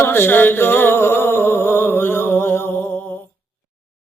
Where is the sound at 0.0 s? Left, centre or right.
Left.